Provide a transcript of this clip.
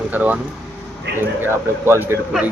કરવાનું, જેમ કે આપણે કોલગેટ ભૂલી.